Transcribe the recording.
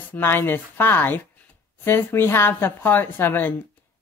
Minus 5. Since we have the parts of a